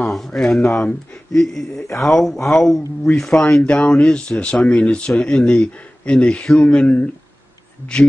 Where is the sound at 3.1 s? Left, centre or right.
Centre.